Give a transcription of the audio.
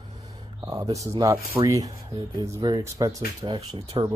This is not free. It is very expensive to actually turbo.